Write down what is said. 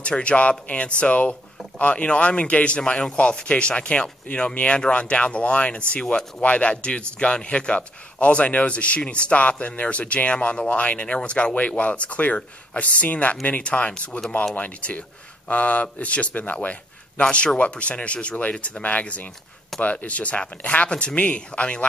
Military job, and so you know, I'm engaged in my own qualification. I can't, you know, meander on down the line and see why that dude's gun hiccuped. All I know is the shooting stopped and there's a jam on the line and everyone's got to wait while it's cleared. I've seen that many times with the Model 92. It's just been that way. Not sure what percentage is related to the magazine, but it's just happened. It happened to me. I mean,